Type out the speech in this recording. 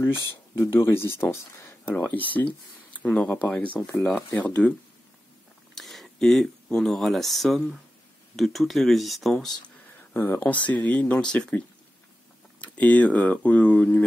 Plus de deux résistances. Alors ici, on aura par exemple la R2 et on aura la somme de toutes les résistances en série dans le circuit. Et au